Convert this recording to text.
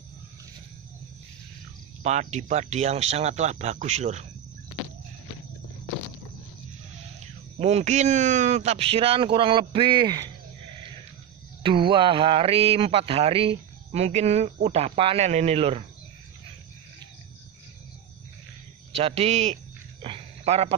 Padi-padi yang sangatlah bagus lur. Mungkin tafsiran kurang lebih 2 hari, 4 hari mungkin udah panen ini lur. Jadi para